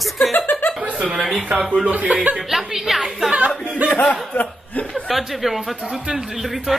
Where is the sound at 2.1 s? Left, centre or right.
Right.